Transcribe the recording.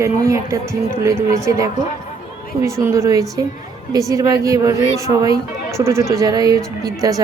নিয়ে একটা থিম তুলে ধরেছে, দেখো খুবই সুন্দর হয়েছে। বেশিরভাগই এবারে সবাই ছোট ছোট যারা, এই হচ্ছে বিদ্যাসাগর।